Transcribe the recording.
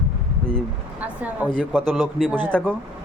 ওই যে কত লোক নিয়ে বসে থাকো।